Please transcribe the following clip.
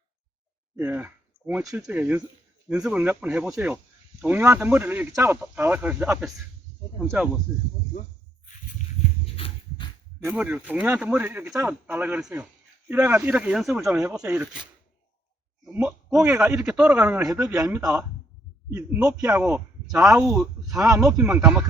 예, 공을 칠 적에 연습을 몇 번 해보세요. 동료한테 머리를 이렇게 잡아 달라 그러세요. 앞에서. 한번 잡아보세요. 내 머리를, 동료한테 머리를 이렇게 잡아 달라 그러세요. 이래가지고 이렇게 연습을 좀 해보세요. 이렇게. 뭐, 고개가 이렇게 돌아가는 건 헤드업이 아닙니다. 이 높이하고 좌우 상하 높이만 감아.